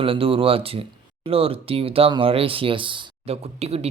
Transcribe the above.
உருவாச்சு. இதில் ஒரு தீவு தான் மொரீசியஸ். இந்த குட்டி குட்டி.